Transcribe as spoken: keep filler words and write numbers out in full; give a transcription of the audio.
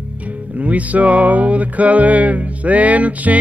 And we saw the colors and the change.